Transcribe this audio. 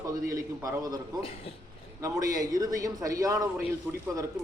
பகுதிகளுக்கும் பரவுவதற்கும் நம்முடைய இருதயம் சரியான முறையில் துடிப்பதற்கும்.